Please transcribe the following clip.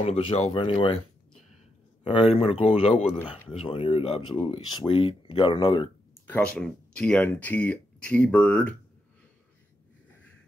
To the shelf anyway. All right, I'm going to close out with this one here is absolutely sweet. Got another custom TNT T-Bird.